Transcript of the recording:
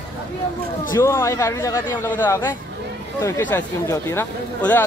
जो हमारी फेवरेट जगह थी हम लोग उधर आ गए, Turkish ice cream जो होती है ना, उधर।